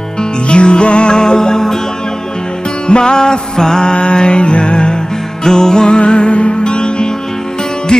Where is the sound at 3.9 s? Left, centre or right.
Left.